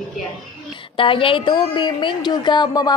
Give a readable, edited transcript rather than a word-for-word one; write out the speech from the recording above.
Tak hanya itu, Miming juga